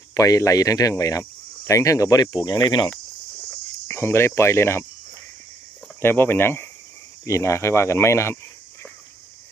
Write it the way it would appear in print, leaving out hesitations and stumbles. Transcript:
ปล่อยไหลทั้งเทิงไว้นะครับไหลทั้งเทิงกับบ่ได้ปลูกหยังเลยพี่น้อง ผมก็เลยปล่อยเลยนะครับ แต่บ่เป็นหยัง ปีหน้าค่อยว่ากันไหมนะครับ